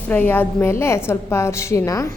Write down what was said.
Fry ಆದಮೇಲೆ ಸ್ವಲ್ಪ ಅರಿಶಿನ.